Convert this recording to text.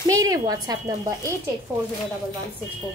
मेरे WhatsApp number 88401164।